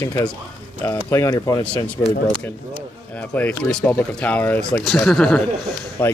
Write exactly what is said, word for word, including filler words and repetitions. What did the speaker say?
Because uh, playing on your opponent's turn is really broken. And I play three Spellbook of Tower. It's like the best card. Like.